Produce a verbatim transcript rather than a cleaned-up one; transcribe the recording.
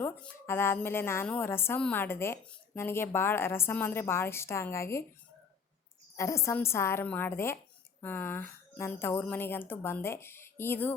ಅದಾದಮೇಲೆ ನಾನು ರಸಮ್ ಮಾಡಿದೆ. ನನಗೆ ಭಾಳ ರಸಮ್ ಅಂದರೆ ಭಾಳ ಇಷ್ಟ, ಹಂಗಾಗಿ ರಸಮ್ ಸಾರು ಮಾಡಿದೆ. ನನ್ನ ತವ್ರ ಮನೆಗಂತೂ ಬಂದೆ. ಇದು.